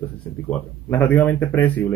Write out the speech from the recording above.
64. Narrativamente es predecible.